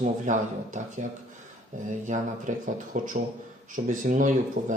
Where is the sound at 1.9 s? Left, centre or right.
Right.